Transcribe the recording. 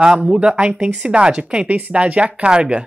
Muda a intensidade, porque a intensidade é a carga.